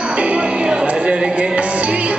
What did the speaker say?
I dedicate.